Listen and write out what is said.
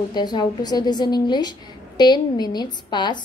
बोलते हैं। So how to say this in English? 10 minutes past.